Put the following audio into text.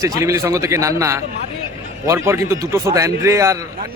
ঝিলিমিলি সংঘ থেকে নান্না পরপর কিন্তু দুটো শোধ অ্যান্ড্রে আর।